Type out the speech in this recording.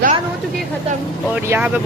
अजान हो चुकी है ख़त्म और यहाँ पे।